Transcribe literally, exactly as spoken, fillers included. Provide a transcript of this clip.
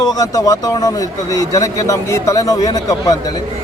ಹೋಗೋಂಥ ವಾತಾವರಣನೂ ಇರ್ತದೆ. ಈ ಜನಕ್ಕೆ ನಮ್ಗೆ ಈ ತಲೆನೋವು ಏನಕ್ಕಪ್ಪ ಅಂತೇಳಿ.